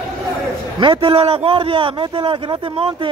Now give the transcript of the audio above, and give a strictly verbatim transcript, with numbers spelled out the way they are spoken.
Mételo a la guardia, mételo a que no te monte.